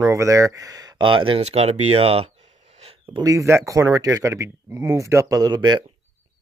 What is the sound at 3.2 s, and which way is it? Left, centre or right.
Speech, right.